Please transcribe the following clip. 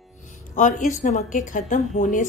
और इस नमक के ख़त्म होने